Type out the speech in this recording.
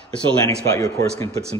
This little landing spot, you of course can put some